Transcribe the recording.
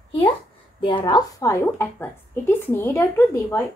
Here there are 5 apples. It is needed to divide